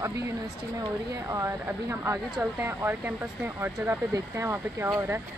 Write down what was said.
अभी यूनिवर्सिटी में हो रही है और अभी हम आगे चलते हैं और कैंपस में और जगह पे देखते हैं वहाँ पे क्या हो रहा है।